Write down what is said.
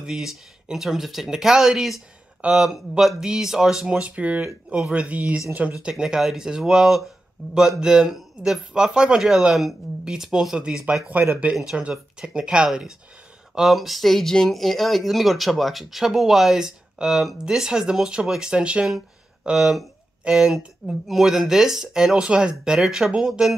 These in terms of technicalities, but these are more superior over these in terms of technicalities as well. But the 500LM beats both of these by quite a bit in terms of technicalities. Staging, let me go to treble actually. Treble wise, this has the most treble extension, and more than this, and also has better treble than